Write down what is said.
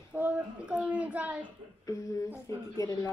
We're going to drive. So you can get another.